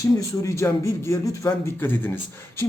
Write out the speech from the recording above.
Şimdi söyleyeceğim bilgiye lütfen dikkat ediniz. Şimdi